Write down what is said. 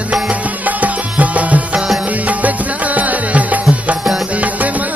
شما ارسانی بچارے، دردانی۔